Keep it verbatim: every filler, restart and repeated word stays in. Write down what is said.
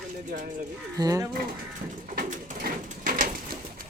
হ্যাঁ।